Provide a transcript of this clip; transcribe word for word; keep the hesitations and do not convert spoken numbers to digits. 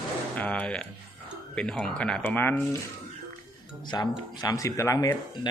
อ่า เป็นห้องขนาดประมาณ สาม สามสิบ ตารางเมตร